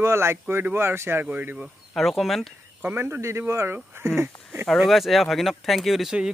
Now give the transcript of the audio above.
Like কৰি দিব আৰু শ্বেয়াৰ কৰি দিব। আৰু কমেণ্টটো দি দিব। আৰু গাইজ, এয়া ভাগিনক thank you দিছোঁ। ই।